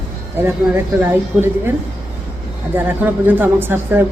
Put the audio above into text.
তাহলে আপনারা একটা লাইক করে দিবেন। আর যারা এখনও পর্যন্ত আমাকে সাবস্ক্রাইব